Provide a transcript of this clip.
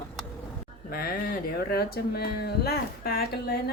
มาเดี๋ยวเราจะมาลาบปลากันเลยนะ